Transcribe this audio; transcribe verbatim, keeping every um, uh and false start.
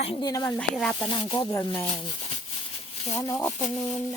Hindi naman mahirapan ang government. Yan o, puno.